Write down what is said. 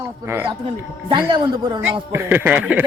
জাঙ্গা বন্ধ করে নামাজ পড়ে।